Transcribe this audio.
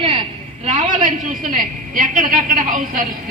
రావాలని చూస్తున్నాయి. ఎక్కడికక్కడ హౌస్ అరెస్ట్.